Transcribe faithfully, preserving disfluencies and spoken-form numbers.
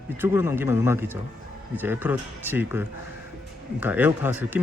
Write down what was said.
이쪽으로 넘기면 음악이죠. 이제 애플워치 그 그러니까 에어팟을 끼면.